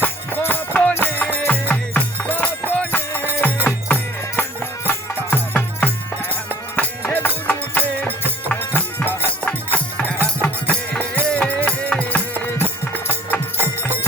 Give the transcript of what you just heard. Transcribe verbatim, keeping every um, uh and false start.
গোপনে গোপনে প্রেম রসিকা হব কেমনে? হে গুরু, প্রেম রসিকা হব কেমনে?